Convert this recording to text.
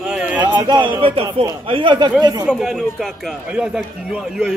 Aza obeta fort. Ayo aza kinois. Kaka. Ayo aza kinois. Yo.